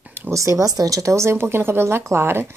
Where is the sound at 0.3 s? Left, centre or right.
Right.